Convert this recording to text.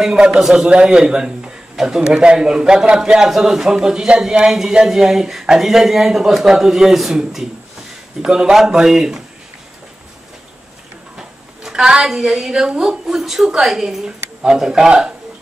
दिन बाद तो ससुरारी आई बनी आ तू भेटाई बड़ू। कतना प्यार से रोज फोन पर जीजा जी आई, जीजा जी आई, आ जीजा जी आई तो बस कहतू जी आई सुती। ई कोनो बात भइल? का जीजाजी रउओ कुछु कह देनी। हाँ तो का?